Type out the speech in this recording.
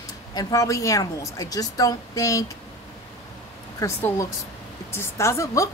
And probably animals. I just don't think crystal looks, it just doesn't look